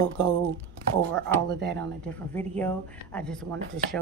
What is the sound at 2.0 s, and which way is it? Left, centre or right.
A woman's voice, centre.